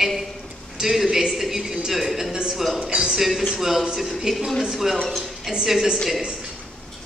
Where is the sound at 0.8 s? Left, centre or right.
Centre.